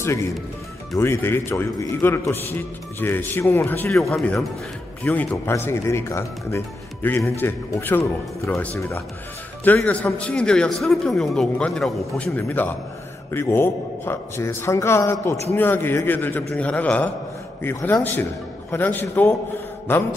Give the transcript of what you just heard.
적인 요인이 되겠죠. 이거를 또 이제 시공을 하시려고 하면 비용이 또 발생이 되니까. 근데 여기는 현재 옵션으로 들어가 있습니다. 여기가 3층인데요. 약 30평 정도 공간이라고 보시면 됩니다. 그리고 이제 상가 또 중요하게 여겨야 될 점 중에 하나가 이 화장실도 남자.